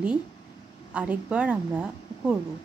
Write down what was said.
আরেকবার আমরা করব।